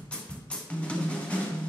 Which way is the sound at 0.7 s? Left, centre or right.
Centre.